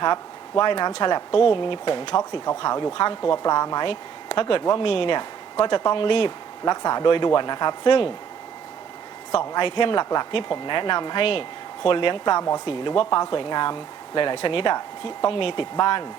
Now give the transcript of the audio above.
ครับว่ายน้ำฉลับตู้มีผงช็อกสีขาวๆอยู่ข้างตัวปลาไหมถ้าเกิดว่ามีเนี่ยก็จะต้องรีบรักษาโดยด่วนนะครับ ซึ่ง 2 item หลักๆ ที่ผมแนะนำให้คนเลี้ยงปลาหมอสีหรือว่าปลาสวยงามหลาย ๆ ชนิดอะที่ต้องมีติดบ้าน